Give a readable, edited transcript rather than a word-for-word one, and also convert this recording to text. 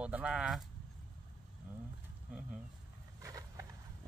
តាណា។